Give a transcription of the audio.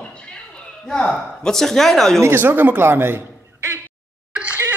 Ja. Wat zeg jij nou, joh? Niek is er ook helemaal klaar mee.